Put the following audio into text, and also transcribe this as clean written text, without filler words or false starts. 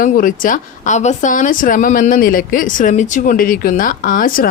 കുറിച്ച അവസാന ശ്രമമെന്ന നിലക്ക് ശ്രമിച്ചുകൊണ്ടിരിക്കുന്ന ആ.